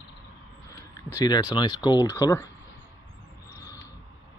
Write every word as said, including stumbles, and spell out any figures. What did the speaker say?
You can see there it's a nice gold colour.